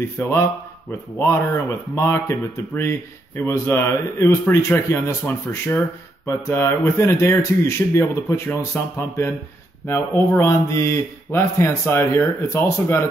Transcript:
Fill up with water and with muck and with debris. It was pretty tricky on this one for sure. But within a day or two, you should be able to put your own sump pump in. Now over on the left-hand side here, it's also got a